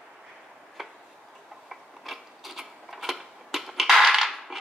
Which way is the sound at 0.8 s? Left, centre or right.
Centre.